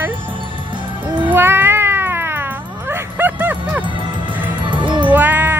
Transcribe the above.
Wow. Wow.